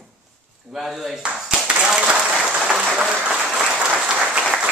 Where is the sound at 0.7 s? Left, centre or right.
Centre.